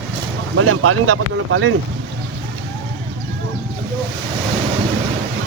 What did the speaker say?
Mali ang paling, dapat doon ang paling.